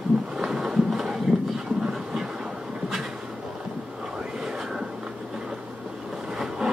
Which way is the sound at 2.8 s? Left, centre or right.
Centre.